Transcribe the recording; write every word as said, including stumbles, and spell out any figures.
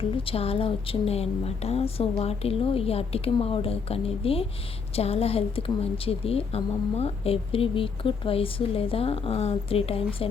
చాలా వచ్చున్నాయి అన్నమాట. సో వాటిలో ఈ అటికి మామిడాకు అనేది చాలా హెల్త్కి మంచిది. అమ్మమ్మ every week twice లేదా త్రీ టైమ్స్.